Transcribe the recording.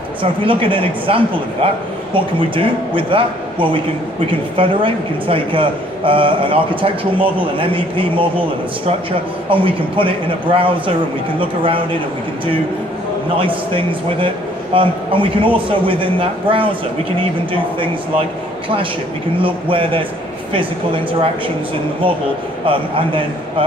So if we look at an example of that, what can we do with that? Well, we can federate, we can take an architectural model, an MEP model, and a structure, and we can put it in a browser, and we can look around it, and we can do nice things with it. And we can also, within that browser, we can even do things like clash it. We can look where there's physical interactions in the model, and then